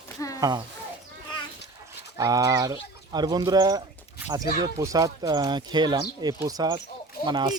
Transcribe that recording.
হ্যাঁ। আর আর বন্ধুরা, আজকে যে প্রসাদ খেয়ে এলাম, এই প্রসাদ মানে।